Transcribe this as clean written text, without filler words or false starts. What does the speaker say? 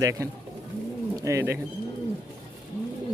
দেখেন, এই দেখেন।